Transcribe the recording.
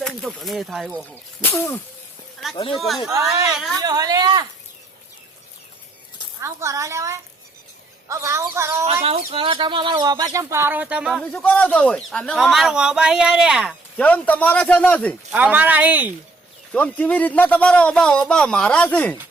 એમ તો ઘણે થાય, ઓહો. ઘણે, ઘણે. આવું કરો લે હવે. ઓ ભાવ કરો હવે. આ ભાવ કરો તમે, અમારો ઓબા ચમ પારો તમે? તમે શું કરો છો હોય? અમે અમારો ઓબા હી યાર. કેમ તમારા છે ના છે? અમારા હી. કેમ કેવી રીતના તમારા ઓબા ઓબા મારા છે?